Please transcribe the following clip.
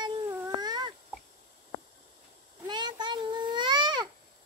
Con ngựa. Mẹ con ngựa.